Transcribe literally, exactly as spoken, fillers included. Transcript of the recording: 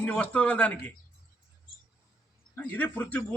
ఇన్ని వస్తువులు దానికి. ఇది పృథ్వీ.